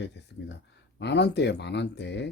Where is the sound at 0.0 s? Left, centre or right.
Left.